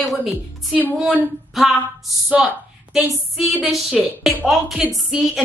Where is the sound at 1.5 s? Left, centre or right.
Centre.